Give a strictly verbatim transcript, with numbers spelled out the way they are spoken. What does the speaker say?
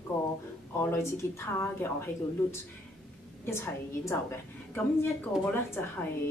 個我類似吉他嘅樂器叫 lute 一齊演奏嘅。咁一個咧就係。